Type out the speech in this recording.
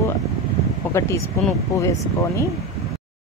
1 tea spoon ఉప్పు వేసుకొని.